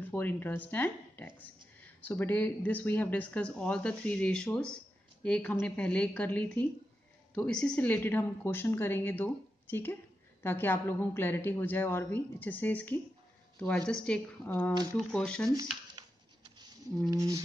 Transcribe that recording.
Before interest and tax. So बेटे, this we have discuss all the three ratios. एक हमने पहले कर ली थी, तो इसी से रिलेटेड हम क्वेश्चन करेंगे दो, ठीक है, ताकि आप लोगों को क्लैरिटी हो जाए और भी अच्छे से इसकी। तो I just take two questions.